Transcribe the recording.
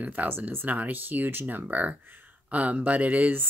1,000 is not a huge number, but it is.